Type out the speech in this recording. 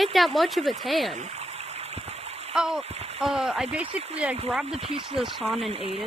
Get that much of a tan? Oh, I grabbed a piece of the sun and ate it.